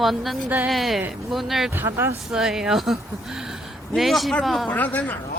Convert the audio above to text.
왔는데 문을 닫았어요. 4시 반.